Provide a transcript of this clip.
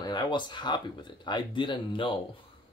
And I was happy with it. I didn't know.